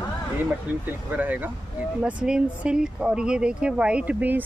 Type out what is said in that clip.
ये muslin silk पे रहेगा। मसलिन सिल्क और ये देखिए वाइट बेस।